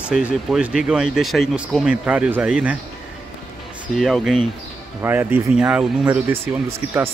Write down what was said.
Vocês depois digam aí, deixa aí nos comentários aí, né? Se alguém vai adivinhar o número desse ônibus que está